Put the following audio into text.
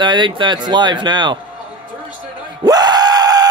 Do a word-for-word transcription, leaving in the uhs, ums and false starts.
I think that's live now. Woo!